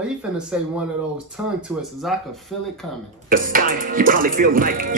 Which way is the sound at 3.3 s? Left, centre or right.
Right.